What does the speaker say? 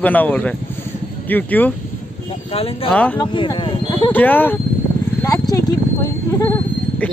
बना बोल रहे। क्यों, क्यों? हाँ? क्या? अच्छे गिफ्ट कोई।